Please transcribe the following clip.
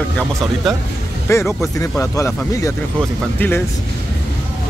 Que vamos ahorita, pero pues tienen para toda la familia, tienen juegos infantiles.